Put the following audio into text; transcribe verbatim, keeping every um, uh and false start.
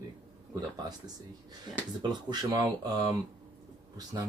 Tako da pazite se jih. Ja. Zdaj pa lahko še malo um, posnamemo.